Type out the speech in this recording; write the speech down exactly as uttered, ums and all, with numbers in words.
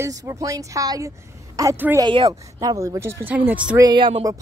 We're playing tag at three A M Not really, we're just pretending it's three A M and we're